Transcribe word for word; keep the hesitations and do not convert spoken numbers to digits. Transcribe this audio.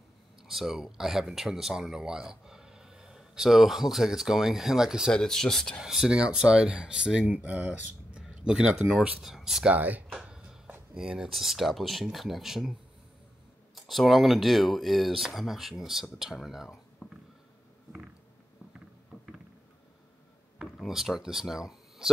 So I haven't turned this on in a while. So looks like it's going, and like I said, it's just sitting outside, sitting, uh, looking at the north sky, and it's establishing connection. So what I'm gonna do is I'm actually gonna set the timer now. I'm gonna start this now.